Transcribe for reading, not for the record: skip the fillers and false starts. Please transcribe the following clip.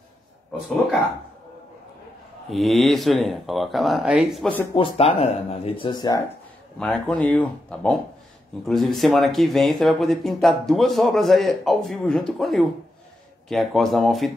Posso colocar. Isso, Lina, coloca lá. Aí, se você postar nas redes sociais, marca o Nil, tá bom? Inclusive, semana que vem você vai poder pintar duas obras aí ao vivo junto com o Nil, que é a Costa da Amalfitana.